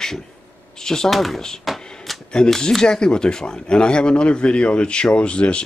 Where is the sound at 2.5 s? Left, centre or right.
Centre.